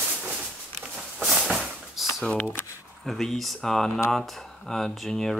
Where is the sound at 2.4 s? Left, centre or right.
Left.